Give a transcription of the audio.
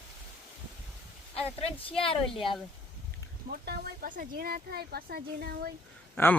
આ ત્રણ શિયાર ઓલી આવે, મોટા હોય પાછા ઝીણા થાય, પાછા ઝીણા હોય. આમ.